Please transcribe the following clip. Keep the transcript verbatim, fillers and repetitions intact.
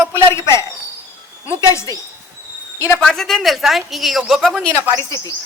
చెప్పులు అరిగిపోయా ముఖేష్ది. ఈయన పరిస్థితి ఏం తెలుసా? ఇక ఇక గొప్పగుంది ఈయన పరిస్థితి.